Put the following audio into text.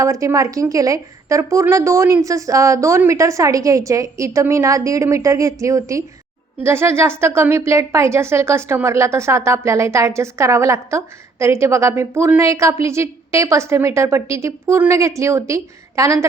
वरती मार्किंग केलं आहे. तर पूर्ण 2 इंच, 2 मीटर साडी घ्यायची आहे. इथं मी ना 1.5 मीटर घेतली होती. जशा जास्त कमी प्लेट पाहिजे असेल कस्टमरला, तसं आता आपल्याला इथं ॲडजस्ट करावं लागतं. तर इथे बघा, मी पूर्ण एक आपली जी टेप असते मीटरपट्टी, ती पूर्ण घेतली होती. त्यानंतर.